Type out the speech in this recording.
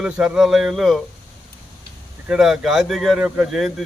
శరణాలయంలో ఇక్కడ గాంధీ గారి యొక్క జయంతి.